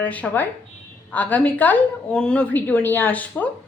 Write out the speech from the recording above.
সবাই আগামীকাল অন্য ভিডিও নিয়ে আসবো।